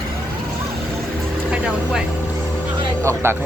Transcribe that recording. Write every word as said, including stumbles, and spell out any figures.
ใครจะเอาถ้วย ออกตัก